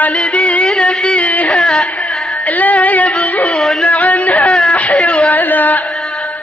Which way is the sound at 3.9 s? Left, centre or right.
Left.